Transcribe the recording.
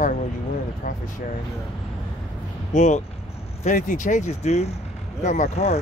Where you win the profit sharing. Yeah. Well, if anything changes, dude, you got my card.